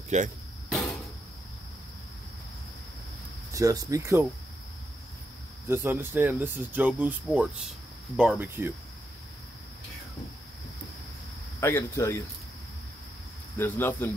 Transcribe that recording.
Okay? Just be cool. Just understand this is Jobu Sports Barbecue. I got to tell you, there's nothing